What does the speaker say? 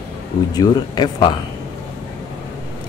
Ujur Eva.